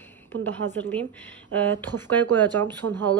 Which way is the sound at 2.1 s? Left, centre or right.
Centre.